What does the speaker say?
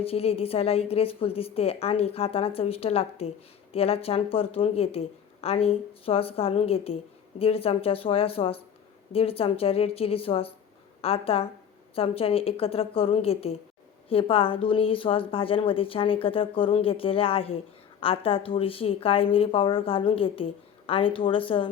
Chilli दिसायलाही graceful दिसते आणि खाताना चविष्ट लागते. त्याला छान परतून घेते आणि सॉस घालून घेते. 1.5 चमचा सोया सॉस, 1.5 चमचा red chilli sauce. आता चमच्याने एकत्र करून घेते. हे पहा, दोन्हीही सॉस भाज्यांमध्ये छान एकत्र करून घेतलेले आहे. आता थोडीशी काळी मिरी पावडर घालून घेते आणि थोडंसं.